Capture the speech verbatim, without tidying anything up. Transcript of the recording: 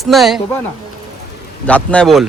नाही. तो बघ ना. जात नाही बोल.